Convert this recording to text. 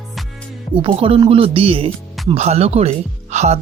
উপকরণগুলো দিয়ে ভালো করে হাত।